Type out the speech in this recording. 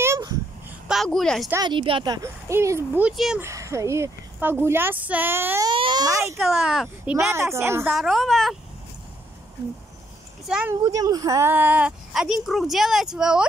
Погулять, да, ребята? И будем и погулять с Майклом. Ребята, Майклом. Всем здорово. С вами будем один круг делать в.